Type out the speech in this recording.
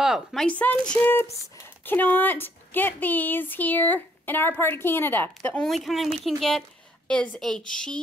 Oh, my SunChips! Cannot get these here in our part of Canada. The only kind we can get is a